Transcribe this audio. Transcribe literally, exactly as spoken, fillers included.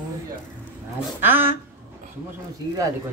ஆ சும்மா சும்மா சீராது.